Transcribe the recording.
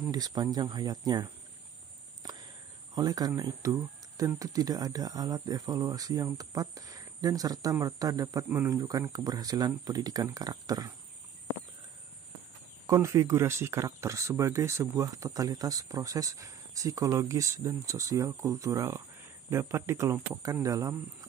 Di sepanjang hayatnya. Oleh karena itu, tentu tidak ada alat evaluasi yang tepat dan serta-merta dapat menunjukkan keberhasilan pendidikan karakter. Konfigurasi karakter sebagai sebuah totalitas proses psikologis dan sosial kultural dapat dikelompokkan dalam